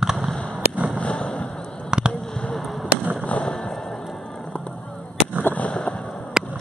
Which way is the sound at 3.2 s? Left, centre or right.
Left.